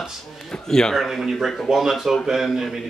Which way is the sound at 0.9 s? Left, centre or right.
Centre.